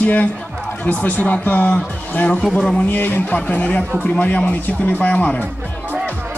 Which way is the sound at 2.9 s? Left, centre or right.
Left.